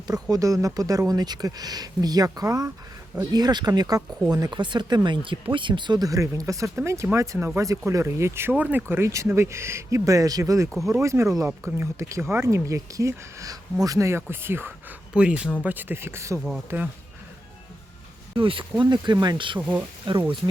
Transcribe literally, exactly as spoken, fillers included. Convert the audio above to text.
Приходили на подаруночки. М'яка іграшка, м'яка коник в асортименті по сімсот гривень. В асортименті мається на увазі кольори. Є чорний, коричневий і бежий великого розміру. Лапки в нього такі гарні, м'які. Можна якось їх по-різному, бачите, фіксувати. І ось коники меншого розміру.